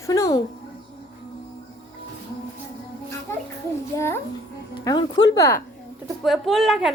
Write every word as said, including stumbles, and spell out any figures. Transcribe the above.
শুনু, এখন খুলবা তো তো পড়লা কেন?